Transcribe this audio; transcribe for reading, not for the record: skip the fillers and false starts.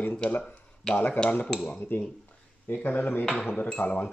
වෙන් කරලා දාලා කරන්න පුළුවන්. ඉතින් ඒක කරලා මේ ටික හොඳට කලවම්.